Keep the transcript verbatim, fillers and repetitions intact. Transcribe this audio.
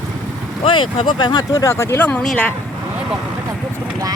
โอ้ยข่อยบ่ไปฮอดทุดดอกข่อยสิลงหม้องนี้แหละ เอ้ยบอกผมก็จะพูดหลาย.